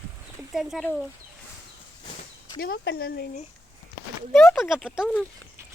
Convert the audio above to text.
Idto an saro. Di ba pan ano ini? Di ba pagkaputon?